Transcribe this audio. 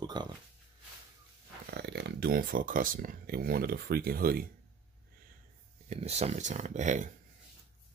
Color. All right, that I'm doing for a customer. They wanted a freaking hoodie in the summertime, but hey.